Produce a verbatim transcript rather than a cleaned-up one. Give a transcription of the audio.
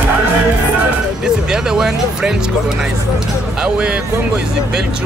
This is the other one, French colonized. Our Congo is Belgium.